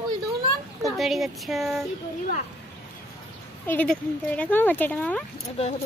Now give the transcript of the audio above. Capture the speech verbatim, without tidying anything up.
କଦଳୀ ଗଛ। ଏଇଠି ଦେଖନ୍ତୁ, ଏଇଟା କଣ ଗଛଟା ମାମା?